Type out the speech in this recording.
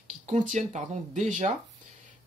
Qui contiennent, pardon, déjà.